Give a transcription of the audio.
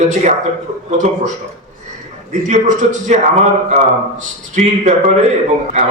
হচ্ছে কি আপনার প্রথম প্রশ্ন। দ্বিতীয় প্রশ্ন হচ্ছে যে আমার স্ত্রীর ব্যাপারে এবং।